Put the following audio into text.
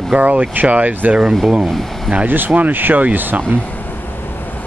Garlic chives that are in bloom. Now I just want to show you something.